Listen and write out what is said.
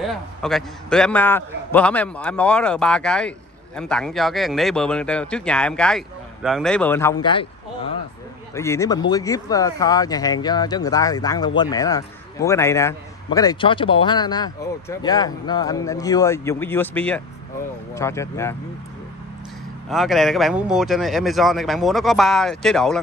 Ok, tụi em bữa hổm em order ba cái, em tặng cho cái thằng neighbor bên trước nhà em cái, rồi thằng neighbor bên hông cái. Đó. Tại vì nếu mình mua cái gift card nhà hàng cho người ta thì ăn là quên mẹ nó. Mua cái này nè, mà cái này chargeable hả anh ha? Oh, Yeah, nó anh dùng cái USB á. Oh, wow. Charge it, yeah. Đó, cái này là các bạn muốn mua trên Amazon này, các bạn mua nó có ba chế độ.